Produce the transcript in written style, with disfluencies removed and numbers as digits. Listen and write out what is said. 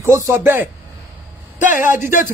Kó sọ bẹ́ẹ̀ tẹ́ ẹ̀ agitate.